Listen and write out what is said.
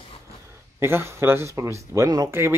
Hija, gracias por visitar. Bueno, no que.